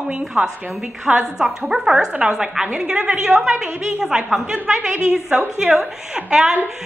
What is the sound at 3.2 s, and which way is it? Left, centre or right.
A woman's voice, centre.